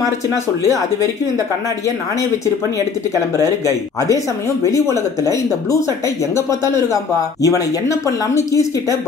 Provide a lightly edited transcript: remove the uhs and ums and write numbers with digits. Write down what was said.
மாறுச்சுன்னா சொல்லு, அது வரைக்கும் இந்த கண்ணாடியை நானே வச்சிருப்பேன்னு எடுத்துட்டு கிளம்புறாரு கை. அதே சமயம் வெளி உலகத்துல இந்த ப்ளூ சட்டை எங்க பார்த்தாலும் இருக்காம்பா. இவனை என்ன பண்ணலாம்னு கீஸ் கிட்ட